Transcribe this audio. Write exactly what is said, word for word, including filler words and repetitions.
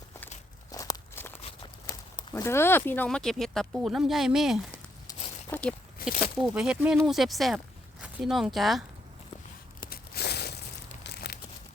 มาเด้อพี่น้องมาเก็บเห็ดตะปูน้ำยายแม่ มาเก็บเห็ดตะปูไปเฮ็ดเมนูแซ่บๆพี่น้องจ๋า